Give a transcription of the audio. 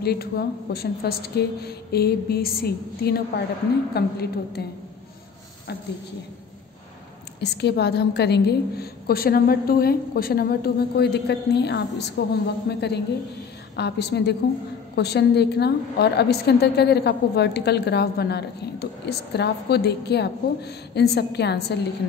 Complete हुआ। Question first के A B C तीनों पार्ट अपने कंप्लीट होते हैं। अब देखिए इसके बाद हम करेंगे क्वेश्चन नंबर 2 है। क्वेश्चन नंबर 2 में कोई दिक्कत नहीं है, आप इसको होमवर्क में करेंगे। आप इसमें देखो क्वेश्चन देखना, और अब इसके अंदर क्या दे रखा आपको, वर्टिकल ग्राफ बना रखे हैं, तो इस ग्राफ को देख के आपको इन सब के आंसर लिखना।